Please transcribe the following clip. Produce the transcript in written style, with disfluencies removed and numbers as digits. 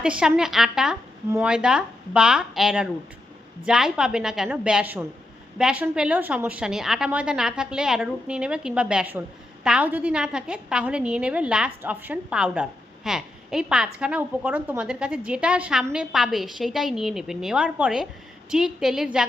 হাতের সামনে আটা, ময়দা বা অ্যারারুট যাই পাবে না কেন, বেসন পেলেও সমস্যা নেই। আটা ময়দা না থাকলে অ্যারারুট নিয়ে নেবে কিংবা বেসন, তাও যদি না থাকে তাহলে নিয়ে নেবে last option powder. হ্যাঁ, এই পাঁচখানা উপকরণ তোমাদের কাছে যেটা সামনে পাবে সেইটাই নিয়ে নেবে। নেওয়ার পরে ঠিক তেলের জায়গা।